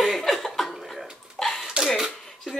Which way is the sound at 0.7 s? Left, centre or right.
Centre.